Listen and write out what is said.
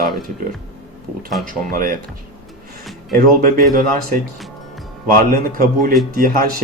Davet ediyorum. Bu utanç onlara yeter. Erol Bebek'e dönersek, varlığını kabul ettiği her şey.